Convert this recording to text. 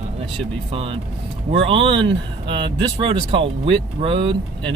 That should be fun. We're on, this road is called Witt Road, and